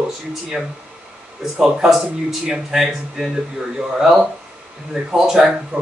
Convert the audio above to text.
UTM, it's called custom UTM tags at the end of your URL. And the CallTrackingPro